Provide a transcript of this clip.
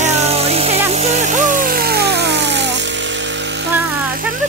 우리 신랑 최고! 와, 3분.